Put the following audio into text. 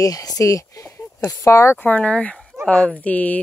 See the far corner of the